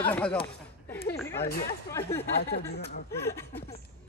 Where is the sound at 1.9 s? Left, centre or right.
Centre.